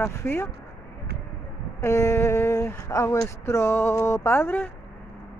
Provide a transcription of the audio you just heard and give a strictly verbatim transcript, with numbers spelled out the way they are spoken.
Eh, a vuestro padre.